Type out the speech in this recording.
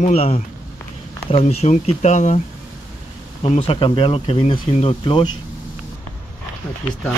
La transmisión quitada, vamos a cambiar lo que viene siendo el clutch. Aquí está.